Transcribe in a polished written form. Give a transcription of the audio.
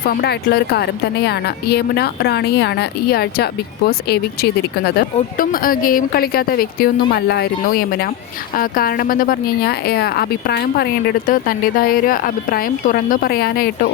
Confirmed ആയിട്ടുള്ള ഒരു കാര്യം തന്നെയാണ്. യമുന റാണിയെയാണ് ഈ ആഴ്ച big boss evict ചെയ്തിരിക്കുന്നത്. ഒട്ടും ഗെയിം കളിക്കാത്ത വ്യക്തിയൊന്നുമല്ലായിരുന്നു യമുന. കാരണമെന്ന് പറഞ്ഞു കഴിഞ്ഞാൽ അഭിപ്രായം പറയേണ്ടിടത്ത് തന്റേതായൊരു അഭിപ്രായം തുറന്നു പറയാനായിട്ട്.